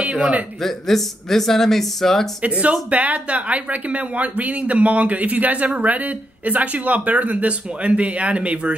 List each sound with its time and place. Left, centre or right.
0.6 s speech: centre
2.4 s speech: right